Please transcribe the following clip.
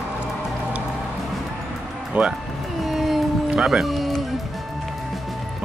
What? What happened?